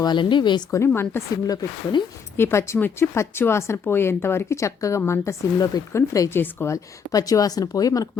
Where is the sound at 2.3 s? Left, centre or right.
Left.